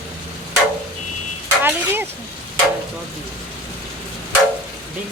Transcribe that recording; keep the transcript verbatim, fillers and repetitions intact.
আলু দিয়েছে? হ্যাঁ, সব দিয়ে। ডিম।